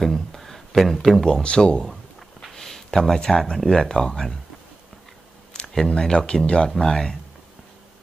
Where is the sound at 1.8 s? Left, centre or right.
Centre.